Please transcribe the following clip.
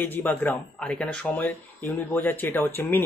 KG বা গ্রাম, আর এখানে সময়ের ইউনিট বোঝাচ্ছে এটা হচ্ছে মিনিট।